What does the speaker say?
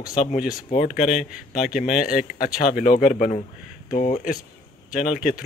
सब मुझे सपोर्ट करें ताकि मैं एक अच्छा व्लॉगर बनूं। तो इस चैनल के थ्रू।